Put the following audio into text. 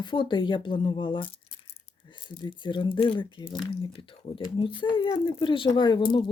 Фото, і я планувала сюди ці ронделики, і вони не підходять. Ну, це я не переживаю, воно.